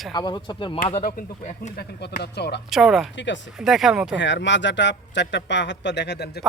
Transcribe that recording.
আবার হচ্ছে আপনার মাজাটাও কিন্তু এখনই দেখেন কতটা চওড়া, চওড়া, ঠিক আছে, দেখার মতো। হ্যাঁ, আর মাজাটা চারটা পা হাত পা দেখা দেন যে।